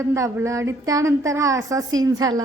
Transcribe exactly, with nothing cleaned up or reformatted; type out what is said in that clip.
दाबलं आणि त्यानंतर हा असा सीन झाला.